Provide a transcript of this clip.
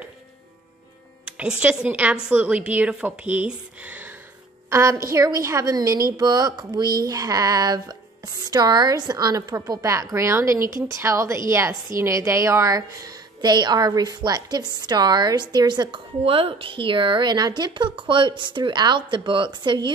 It's just an absolutely beautiful piece. Here we have a mini book. We have stars on a purple background, and you can tell that, yes, you know, they are reflective stars. There's a quote here, and I did put quotes throughout the book, so you